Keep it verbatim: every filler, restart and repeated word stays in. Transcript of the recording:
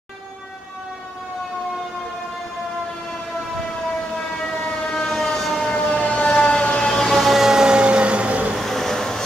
(no speech)